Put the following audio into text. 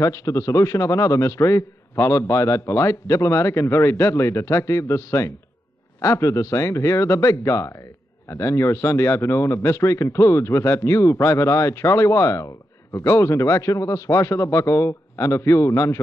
Touch to the solution of another mystery, followed by that polite, diplomatic, and very deadly detective, the Saint. After the Saint, hear the Big Guy. And then your Sunday afternoon of mystery concludes with that new private eye, Charlie Wild, who goes into action with a swash of the buckle and a few nonchalant.